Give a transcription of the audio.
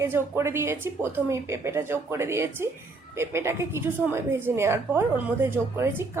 যোগ করে দিয়েছি। প্রথমেই পেঁপেটা যোগ করে দিয়েছি। পেঁপেটাকে কিছু সময় ভেজে নেওয়ার পর ওর মধ্যে যোগ করেছি।